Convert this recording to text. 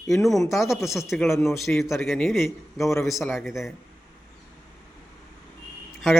ಇನ್ನು ಮುಂತಾದ ಪ್ರಶಸ್ತಿಗಳನ್ನು ಶ್ರೀಯುತರಿಗೆ ನೀಡಿ ಗೌರವಿಸಲಾಗಿದೆ. ಹಾಗಾದರೆ.